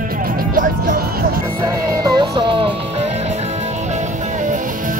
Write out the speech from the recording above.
Life's the same old song.